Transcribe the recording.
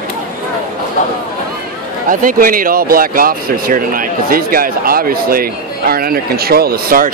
I think we need all black officers here tonight because these guys obviously aren't under control. The sergeant.